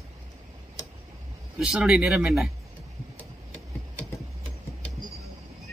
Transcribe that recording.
கிருஷ்ணருடைய நிறம் என்ன?